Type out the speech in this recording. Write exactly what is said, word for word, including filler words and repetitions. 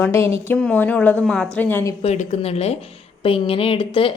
അതുകൊണ്ട് എനിക്കും മോനും ഉള്ളത് മാത്രമേ ഞാനിപ്പോൾ എടുക്കുന്നുള്ളൂ. അപ്പോൾ ഇങ്ങനെ എടുത്ത്.